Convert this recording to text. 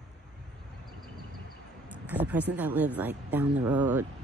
Because the person that lives like down the road,